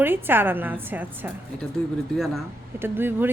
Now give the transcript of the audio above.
ভরি 4 আনা আছে। আচ্ছা, এটা 2 ভরি 2 আনা। এটা 2 ভরি।